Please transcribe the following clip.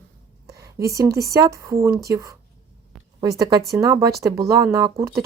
80 фунтів. Ось така ціна, бачите, була на курточку.